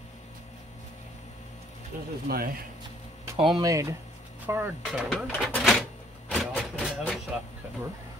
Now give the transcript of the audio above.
This is my homemade hard cover. I also have a soft cover.